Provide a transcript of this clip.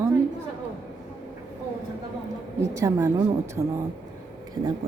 2차 10,000원, 5,000원. 개장꽃.